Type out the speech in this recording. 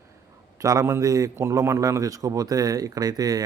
చాలామంది కుండలో మండలాన్ని తెచ్చుకోపోతే ఇక్కడైతే.